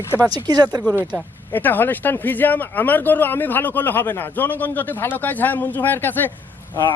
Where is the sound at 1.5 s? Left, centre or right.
Left.